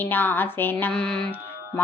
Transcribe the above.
నాశనం.